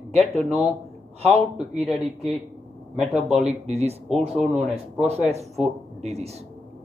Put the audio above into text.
Get to know how to eradicate metabolic disease, also known as processed food disease.